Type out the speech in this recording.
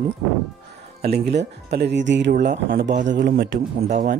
അല്ലെങ്കിൽ പല രീതിയിലുള്ള അണുബാധകളും മറ്റും ഉണ്ടാവാൻ.